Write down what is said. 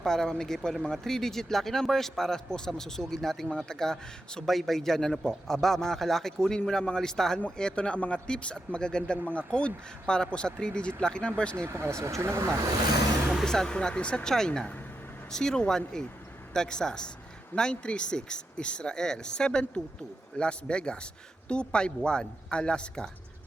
Para mamigay po ng mga 3-digit lucky numbers para po sa masusugid nating mga taga-subaybay dyan. Ano po? Aba, mga kalaki, kunin mo na ang mga listahan mo. Ito na ang mga tips at magagandang mga code para po sa 3-digit lucky numbers ngayon pong alas 8 ng umaga. Umpisahan po natin sa China, 018, Texas, 936, Israel, 722, Las Vegas, 251, Alaska,